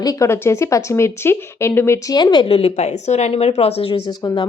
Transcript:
ఇక్కడ వచ్చేసి పచ్చిమిర్చి, ఎండుమిర్చి అండ్ వెల్లుల్లిపాయ. సో రండి మరి ప్రాసెస్ చూసేసుకుందాం.